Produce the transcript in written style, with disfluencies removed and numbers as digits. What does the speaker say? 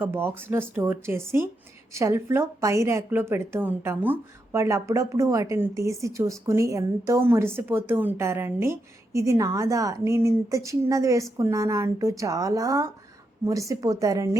బాక్స్లో స్టోర్ చేసి షెల్ఫ్లో పై ర్యాక్లో పెడుతూ ఉంటాము. వాళ్ళు అప్పుడప్పుడు వాటిని తీసి చూసుకుని ఎంతో మురిసిపోతూ ఉంటారండి. ఇది నాదా, నేను ఇంత చిన్నది వేసుకున్నానా అంటూ చాలా మురిసిపోతారండి.